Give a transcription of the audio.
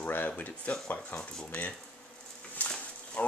Ride with it. Felt quite comfortable, man.